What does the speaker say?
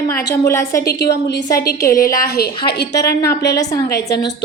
माझ्या मुलासाठी किंवा मुलीसाठी केलेला आहे हा इतरांना आपल्याला सांगायचा नसतो.